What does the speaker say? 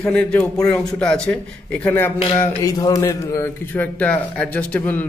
এখানের যে ওপরের অংশটা আছে, এখানে আপনারা এই ধরনের কিছু একটা অ্যাডজাস্টেবল।